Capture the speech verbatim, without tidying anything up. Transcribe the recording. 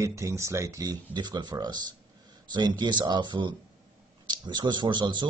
Things slightly difficult for us. So in case of uh, viscous force also.